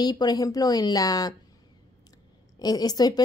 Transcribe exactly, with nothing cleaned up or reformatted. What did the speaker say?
Por ejemplo, en la... Estoy